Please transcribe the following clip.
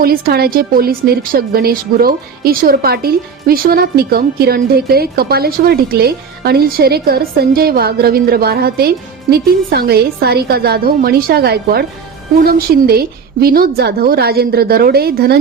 Police ठाण्याचे police निरीक्षक गणेश गुरव, ईश्वर पाटील, विश्वनाथ निकम, किरण ढेकळे, कपालेश्वर ढिकले, अनिल शेरेकर, संजय वाघ, रवींद्र बारहाते, नितीन सांगळे, सारिका जाधव, मनीषा गायकवाड, पूनम शिंदे, विनोद जाधव, राजेंद्र दरोडे, धनंजय.